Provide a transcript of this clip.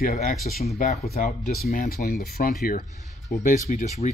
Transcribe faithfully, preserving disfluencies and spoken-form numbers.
You have access from the back without dismantling the front here. We'll basically just reach.